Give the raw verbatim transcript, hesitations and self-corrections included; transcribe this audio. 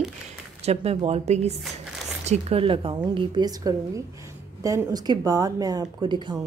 जब मैं वॉल पे ये स्टिकर लगाऊंगी, पेस्ट करूँगी, then उसके बाद मैं आपको दिखाऊंगी।